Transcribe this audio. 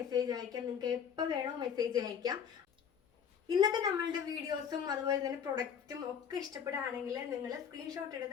Message അയക്കാം. നിങ്ങൾക്ക് എപ്പോൾ വേണോ മെസ്സേജ് അയക്കാം. ഇന്നത്തെ നമ്മളുടെ വീഡിയോസും അതുപോലെ തന്നെ പ്രൊഡക്റ്റും ഒക്കെ ഇഷ്ടപ്പെടുകയാണെങ്കിൽ നിങ്ങൾ സ്ക്രീൻഷോട്ട് എടുത്ത്.